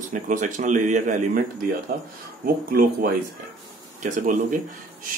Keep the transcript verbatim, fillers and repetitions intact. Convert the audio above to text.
उसने cross sectional area का element दिया था वो क्लॉकवाइज है। कैसे बोलोगे?